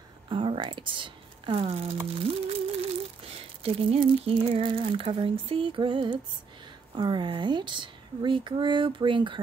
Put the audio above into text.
All right. Digging in here, uncovering secrets. All right. Regroup,